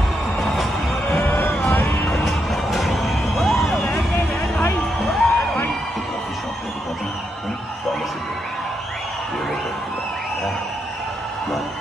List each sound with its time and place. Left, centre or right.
0.4 s music: centre
1.2 s vehicle: left
1.7 s music: left
2.0 s music: centre
5.0 s music: centre